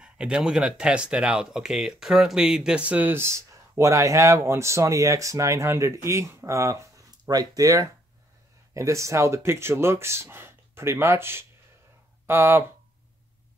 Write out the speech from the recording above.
And then we're gonna test that out. Okay, currently this is what I have on Sony X900E right there. And this is how the picture looks, pretty much.